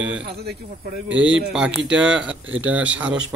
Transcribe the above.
এই পাখিটা এটা সারস।